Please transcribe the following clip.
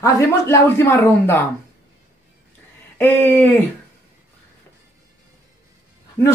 Hacemos la última ronda. No.